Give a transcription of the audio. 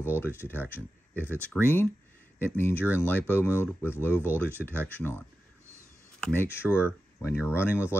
Voltage detection. If it's green, it means you're in LiPo mode with low voltage detection on. Make sure when you're running with